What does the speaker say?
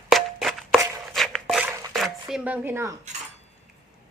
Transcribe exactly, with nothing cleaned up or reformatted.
อ่ะซิมเบิ้งพี่น้อง